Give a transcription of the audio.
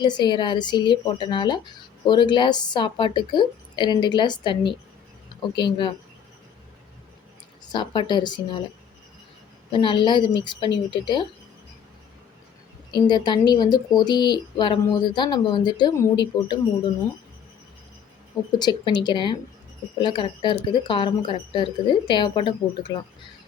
செய்கிற அரிசிலேயே போட்டனால ஒரு கிளாஸ் சாப்பாட்டுக்கு 2 கிளாஸ் தண்ணி, ஓகேங்களா? சாப்பாட்டு அரிசினால். இப்போ நல்லா இதை மிக்ஸ் பண்ணி விட்டுட்டு இந்த தண்ணி வந்து கொதி வரும்போது தான் நம்ம வந்துட்டு மூடி போட்டு மூடணும். உப்பு செக் பண்ணிக்கிறேன். உப்புலாம் கரெக்டாக இருக்குது, காரமும் கரெக்டாக இருக்குது. தேவைப்பட்டால் போட்டுக்கலாம்.